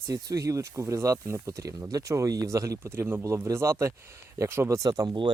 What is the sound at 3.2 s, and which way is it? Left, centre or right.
Speech, right.